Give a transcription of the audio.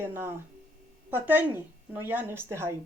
На пательні, але я не встигаю.